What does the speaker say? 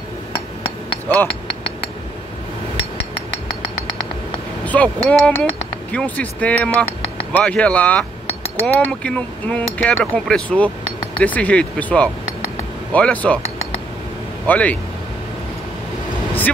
Ó. Pessoal, como que um sistema vai gelar? Como que não quebra compressor desse jeito, pessoal? Olha só. Olha aí. Se